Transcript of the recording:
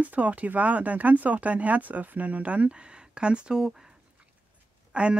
Du auch die Ware, dann kannst du auch dein Herz öffnen und dann kannst du eine